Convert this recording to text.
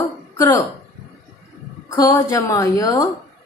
क्र, ख जमा य।